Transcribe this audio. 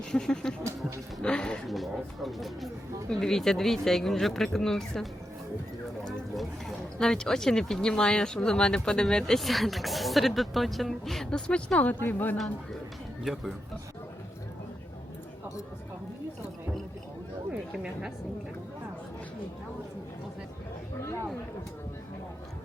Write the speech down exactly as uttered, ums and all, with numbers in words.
Дивіться, дивіться, як він вже прикнувся. Навіть очі не піднімає, щоб до мене подивитися, так зосередоточений. Ну, смачного тобі, Богдан. Дякую. М, Яке м'ягесеньке.